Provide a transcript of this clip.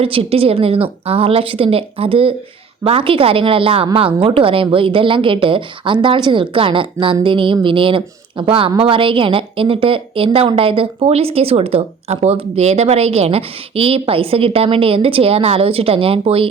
ഒരു ചിട്ടി ചേർന്നിരുന്നു 6 ലക്ഷത്തിന്റെ. അത് ബാക്കി കാര്യങ്ങളെല്ലാം അമ്മ അങ്ങോട്ട് പറയുമ്പോൾ ഇതെല്ലാം കേട്ട് അന്താളിച്ച് നിൽക്കുകയാണ് നന്ദിനിയും വിനയനും. അപ്പോൾ അമ്മ പറയുകയാണ്, എന്നിട്ട് എന്താ ഉണ്ടായത്, പോലീസ് കേസ് കൊടുത്തോ? അപ്പോൾ വേദ പറയുകയാണ്, ഈ പൈസ കിട്ടാൻ വേണ്ടി എന്ത് ചെയ്യാമെന്ന് ആലോചിച്ചിട്ടാണ് ഞാൻ പോയി.